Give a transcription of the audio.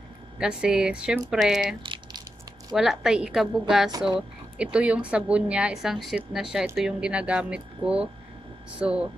Kasi, syempre, wala tay ikabuga. So, ito yung sabon niya. Isang sheet na siya. Ito yung ginagamit ko. So,